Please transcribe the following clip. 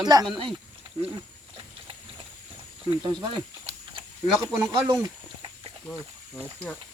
Tamis man ay. Tamis man ay. Laki po ng kalong. Ayos nga.